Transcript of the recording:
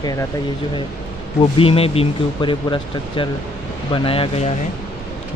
कह रहा था ये जो है वो बीम है, बीम के ऊपर ये पूरा स्ट्रक्चर बनाया गया है।